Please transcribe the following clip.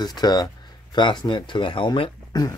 Is to fasten it to the helmet.